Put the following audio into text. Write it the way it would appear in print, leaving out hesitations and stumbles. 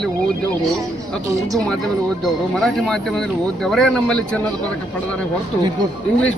ಓದಿದವರು ಅಥವಾ ಉರ್ದು ಮಾಧ್ಯಮದಲ್ಲಿ ಓದಿದವರು, ಮರಾಠಿ ಮಾಧ್ಯಮದಲ್ಲಿ ಓದಿದವರೇ ನಮ್ಮಲ್ಲಿ ಚಿನ್ನದ ಪದಕ ಪಡೆದಾರೆ ಹೊರತು ಇಂಗ್ಲಿಷ್.